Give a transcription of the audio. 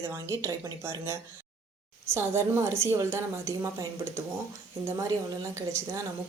இதை வாங்கி ட்ரை பண்ணி பாருங்கள். சாதாரணமாக அரிசி அவல் தான் நம்ம அதிகமாக பயன்படுத்துவோம். இந்த மாதிரி அவலெல்லாம் கிடச்சிதுன்னா நமக்கு.